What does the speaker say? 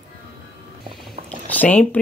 Sempre.